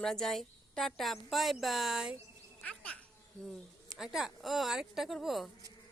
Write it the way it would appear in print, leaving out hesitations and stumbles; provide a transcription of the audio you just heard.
আমরা যাই, tata, bye bye. আরেকটা, ও আরেকটা করবো।